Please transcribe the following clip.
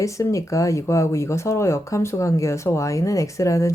했습니까? 이거하고 이거 서로 역함수 관계여서 y는 x라는.